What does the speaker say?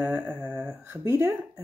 gebieden.